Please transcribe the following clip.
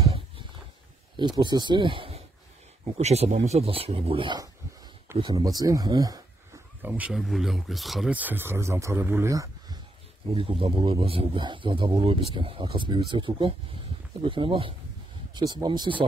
ეს პროცესი უკვე შესაბამისად დასრულებულია. გვექნება წინ, აი დამუშავებულია უკვე ეს მხარეც, ეს მხარეც დამთავრებულია. ლოგიკურ დაბოლოებაზე უკვე დაბოლოებისკენ აქაც მივიწევთ უკვე და გვექნება შესაბამისი.